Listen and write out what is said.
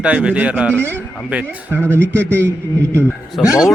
வெளியேறார் அம்பேத். தனது விக்கெட்டை விட்டுள்ளார். ஸோ.